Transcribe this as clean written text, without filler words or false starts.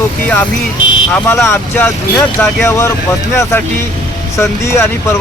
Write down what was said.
की आम्हाला आमच्या जुन्याच जाग्यावर बसण्यासाठी संधी आणि परवानगी.